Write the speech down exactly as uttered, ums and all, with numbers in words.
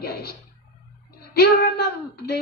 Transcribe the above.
Guys. Do you remember? Do